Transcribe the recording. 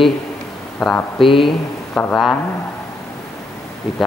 Rapi, terang, tidak.